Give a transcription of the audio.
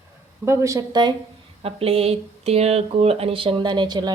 बघू शकताय आपले तीळ, गूळ आणि शेंगदाण्याचे लाडू.